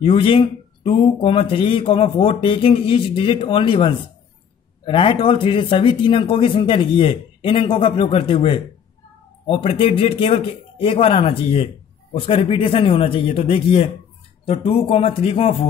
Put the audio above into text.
Using 2, 3, 4 taking each digit only once, write all three, सभी तीन अंकों की संख्या लिखिए इन अंकों का प्रयोग करते हुए, और प्रत्येक डिजिट केवल एक बार आना चाहिए, उसका रिपीटेशन नहीं होना चाहिए। तो देखिए, तो 2, 3, 4।